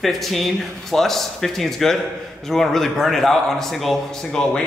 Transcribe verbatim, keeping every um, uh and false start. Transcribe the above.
fifteen plus. fifteen is good, because we wanna really burn it out on a single, single weight.